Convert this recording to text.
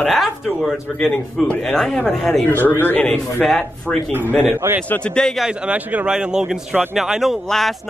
But afterwards, we're getting food, and I haven't had a burger in a fat freaking minute. Okay, so today, guys, I'm actually gonna ride in Logan's truck. Now, I know last